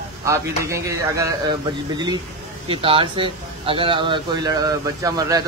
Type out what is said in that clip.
आप ये देखें कि अगर बिजली के तार से अगर कोई बच्चा मर रहा है तो।